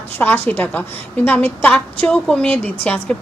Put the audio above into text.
880 টাকা, কিন্তু আমি তার চেয়েও কমিয়ে দিচ্ছি আজকে।